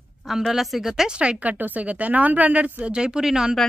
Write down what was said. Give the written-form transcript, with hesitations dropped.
Umbrella ಸಿಗುತ್ತೆ, straight ಕಟ್ಟು ಸಿಗುತ್ತೆ. Non branded Jaipuri non branded.